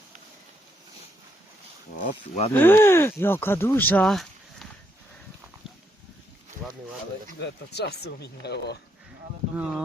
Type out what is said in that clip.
O, ładny. Jaka duża. Ładny, ładny. Ale ile to czasu minęło? No.